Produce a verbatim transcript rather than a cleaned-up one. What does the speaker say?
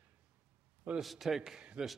Let us take this